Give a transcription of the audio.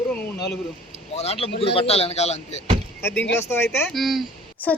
నువ్వు నలుగురు. ఒక దాంట్లో ముగ్గురు పట్టాలి వెనకాల అంతే. సరే, దీంట్లో వస్తావు అయితే. సో.